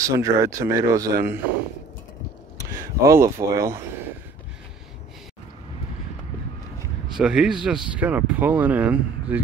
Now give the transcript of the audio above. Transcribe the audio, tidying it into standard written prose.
Sundried tomatoes and olive oil. So he's just kind of pulling in.